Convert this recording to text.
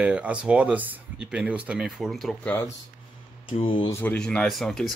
As rodas e pneus também foram trocados, que os originais são aqueles